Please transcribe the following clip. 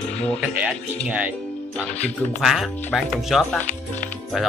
Mua cái thẻ chỉ nghề bằng kim cương khóa bán trong shop á. Rồi.